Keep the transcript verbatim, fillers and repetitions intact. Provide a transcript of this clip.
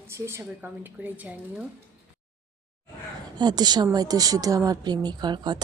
সবাই কমেন্ট করে জানিও। এত সময় তো শুধু আমার প্রেমিকার কথা।